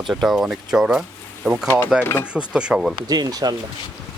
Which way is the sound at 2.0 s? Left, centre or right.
Left.